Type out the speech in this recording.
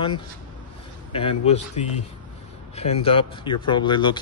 And with the hand up, you're probably looking.